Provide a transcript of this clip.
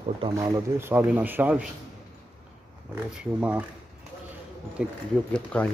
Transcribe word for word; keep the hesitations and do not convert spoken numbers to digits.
Porta-mala dele, só abrindo a chave. Eu vou filmar. Tem que ver o que é o carrinho.